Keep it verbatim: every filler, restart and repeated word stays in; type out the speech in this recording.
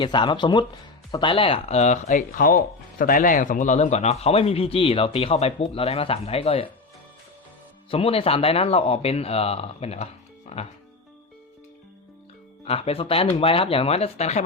เกรดสามครับสมมติ stride แรกอ่ะเออไอเขา stride แรกสมมติเราเริ่มก่อนเนาะเขาไม่มี พี จี เราตีเข้าไปปุ๊บเราได้มาสามได้ก็ สมมุติในสามได้นั้นเราออกเป็นเอ่อเป็นไหนวะอ่ะ อ่ะเป็น stand หนึ่งใบครับอย่างน้อยได้ stand แค่